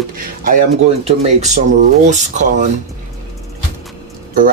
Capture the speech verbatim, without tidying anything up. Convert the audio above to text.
I am going to make some roast corn.